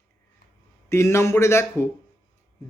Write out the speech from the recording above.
3 নম্বরে দেখো।